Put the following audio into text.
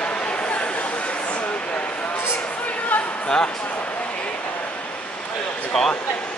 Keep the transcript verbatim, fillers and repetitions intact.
啊？你講啊！